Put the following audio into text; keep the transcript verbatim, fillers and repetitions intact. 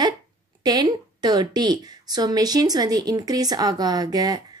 Ten thirty. So machines வந்து increase ஆக ஆக.